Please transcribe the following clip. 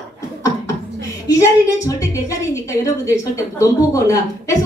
이 자리는 절대 내 자리니까 여러분들 절대 넘보거나 뺏어.